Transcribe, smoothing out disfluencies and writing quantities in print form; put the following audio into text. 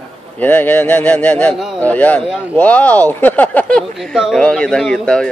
Yan, yan, yan, yan, yan, yan. Oh, yan. Wow! Kita, oh, Oh, kitang kita.